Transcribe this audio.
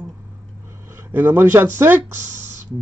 And the money shot 6.